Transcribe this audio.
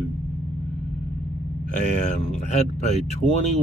And I had to pay 20.